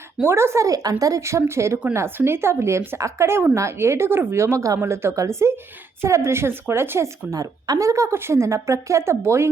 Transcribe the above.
మూడోసారి అంతరిక్షం చేరుకున్న సునీత విలియమ్స్ అక్కడే ఉన్న 7 వ్యోమగాములతో కలిసి సెలబ్రేషన్స్ కూడా చేసుకున్నారు. అమెరికాకు చెందిన ప్రఖ్యాత బోయింగ్